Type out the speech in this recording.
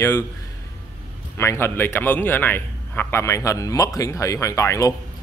Như màn hình liệt cảm ứng như thế này, hoặc là màn hình mất hiển thị hoàn toàn luôn.